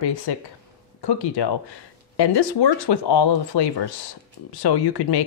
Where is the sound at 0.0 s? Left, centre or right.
Left.